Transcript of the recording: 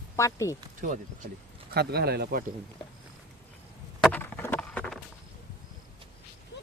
पाटी. ठेवा तिथं खाली, खात घालायला पाठी.